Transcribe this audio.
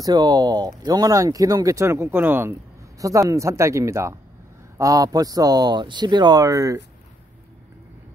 안녕하세요. 영원한 귀농귀촌을 꿈꾸는 소담 산딸기입니다. 벌써 11월.